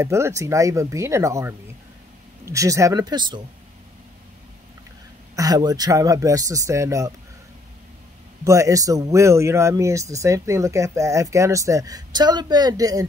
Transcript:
Liability, not even being in the army, just having a pistol. I would try my best to stand up. But it's the will, you know what I mean? It's the same thing. Look at Afghanistan. Taliban didn't